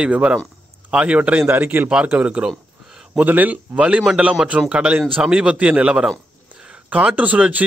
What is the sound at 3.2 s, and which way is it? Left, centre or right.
A man's voice, right.